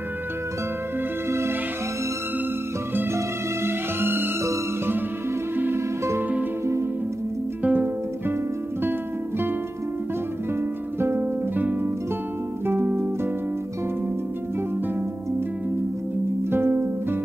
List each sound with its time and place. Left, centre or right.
3.6 s music: right
6.6 s music: right
7.6 s music: right
11.0 s music: right
11.5 s music: right
16.4 s music: right